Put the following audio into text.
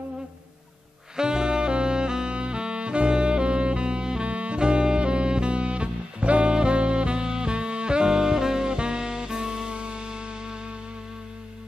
(no speech)